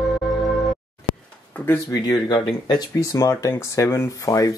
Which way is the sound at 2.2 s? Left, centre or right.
Left.